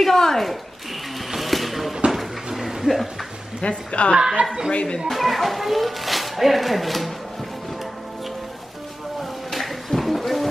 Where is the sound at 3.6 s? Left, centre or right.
Left.